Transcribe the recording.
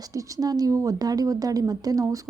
ಸ್ಟಿಚ್ನ ನೀವು ಒದ್ದಾಡಿ ಒದ್ದಾಡಿ ಮತ್ತೆ ನೋವಿಸ್ಕೊಂಡು.